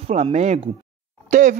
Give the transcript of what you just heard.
Flamengo teve